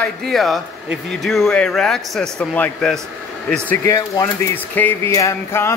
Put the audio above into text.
Idea, if you do a rack system like this, is to get one of these KVM